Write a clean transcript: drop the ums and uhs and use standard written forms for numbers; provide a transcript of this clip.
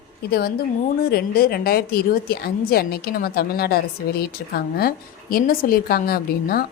இதை வந்து 3/2/2025 அன்னைக்கு நம்ம தமிழ்நாடு அரசு வெளியிட்டிருக்காங்க. என்ன சொல்லியிருக்காங்க அப்படின்னா,